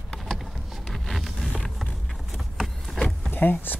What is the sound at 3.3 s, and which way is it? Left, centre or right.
Speech, left.